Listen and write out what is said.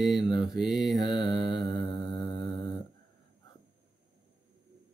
Fiha.